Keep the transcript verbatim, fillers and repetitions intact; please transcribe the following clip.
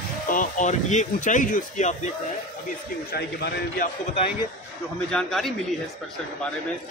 और ये ऊंचाई जो इसकी आप देख रहे हैं, अभी इसकी ऊंचाई के बारे में भी आपको बताएंगे, जो हमें जानकारी मिली है इस परिसर के बारे में।